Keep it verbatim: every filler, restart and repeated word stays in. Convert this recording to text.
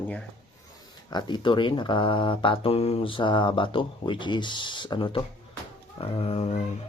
Niya. At ito rin nakapatong sa bato, which is ano to? Uh,